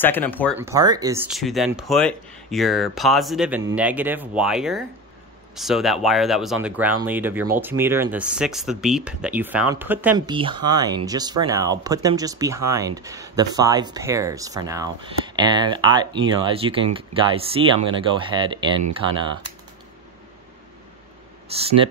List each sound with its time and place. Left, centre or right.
0.0 s speech: centre
18.8 s speech: right